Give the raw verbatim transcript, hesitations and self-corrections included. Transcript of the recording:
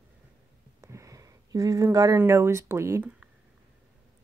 You've even got her nosebleed.